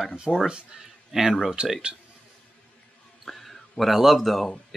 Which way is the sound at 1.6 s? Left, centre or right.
Right.